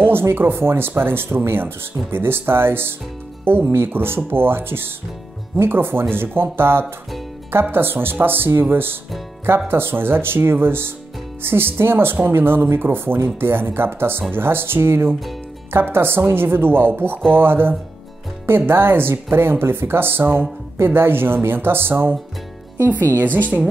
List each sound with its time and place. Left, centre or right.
0.0 s speech: right
23.1 s a woman's voice: right